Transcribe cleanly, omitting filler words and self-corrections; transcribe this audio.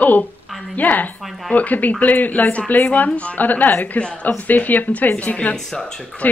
Or, and then yeah, or it could be blue, loads of blue ones. I don't know, because obviously if you have twins, you could have such a two